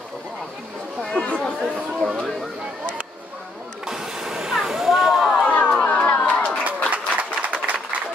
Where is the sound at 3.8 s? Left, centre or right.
Centre.